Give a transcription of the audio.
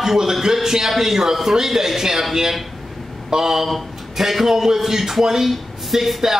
You was a good champion. You're a 3-day champion. Take home with you 26,000.